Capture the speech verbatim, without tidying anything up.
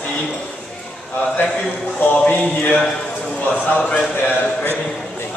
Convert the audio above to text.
Uh, thank you for being here to uh, celebrate their wedding.